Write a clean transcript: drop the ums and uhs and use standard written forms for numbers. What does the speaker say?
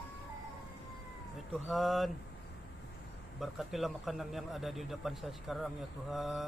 Ya Tuhan, berkatilah makanan yang ada di depan saya sekarang ya Tuhan.